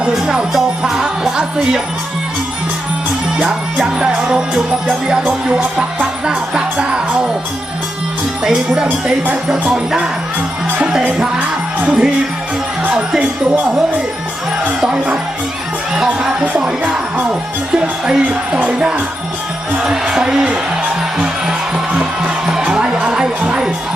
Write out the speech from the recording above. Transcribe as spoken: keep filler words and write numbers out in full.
หึงเอาจอขาขวาเสียบ ยังยังได้อารมณ์อยู่ครับยังมีอารมณ์อยู่เอาปักปักหน้าปักหน้าเอา ตีกูได้กูตีไปจะต่อยหน้ากูเตะขากูทีบเอาจิ้มตัวเฮ้ย ต่อยหมัด เข้ามากูต่อยหน้าเอาจึ๊กตีต่อยหน้า ตี อะไรอะไรอะไร